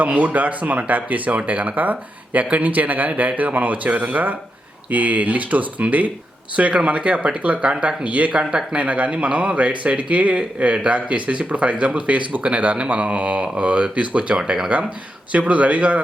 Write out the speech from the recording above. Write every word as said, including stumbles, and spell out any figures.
మూడు డాట్స్ మనం ట్యాప్ చేసామంటే కనుక ఎక్కడి నుంచి అయినా కానీ డైరెక్ట్గా మనం వచ్చే విధంగా ఈ లిస్ట్ వస్తుంది. సో ఇక్కడ మనకి ఆ పర్టికులర్ కాంటాక్ట్ని, ఏ కాంటాక్ట్నైనా కానీ మనం రైట్ సైడ్కి డ్రాగ్ చేసేసి, ఇప్పుడు ఫర్ ఎగ్జాంపుల్ ఫేస్బుక్ అనే దాన్ని మనం ఆ, తీసుకొచ్చామంటే కనుక, సో ఇప్పుడు రవి గారు.